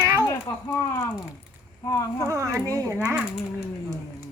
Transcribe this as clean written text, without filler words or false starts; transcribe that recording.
เนี่ยก็ห้อง ห่ออันนี้นะ